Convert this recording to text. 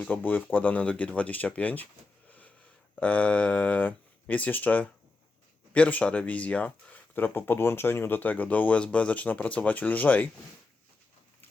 Tylko były wkładane do G25. Jest jeszcze pierwsza rewizja, która po podłączeniu do USB zaczyna pracować lżej.